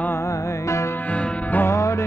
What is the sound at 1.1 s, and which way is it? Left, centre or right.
Music, left.